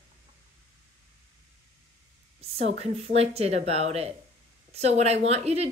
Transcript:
So conflicted about it. So what I want you to